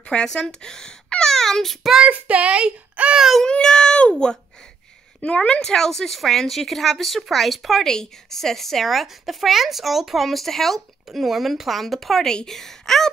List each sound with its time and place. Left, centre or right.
0.0 s speech: centre
2.0 s speech: right
3.2 s speech: centre
3.4 s a child's voice: centre
5.2 s a woman's voice: left
5.6 s speech: centre
7.8 s speech: centre